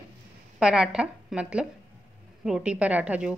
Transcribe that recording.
पराठा, मतलब रोटी पराठा जो।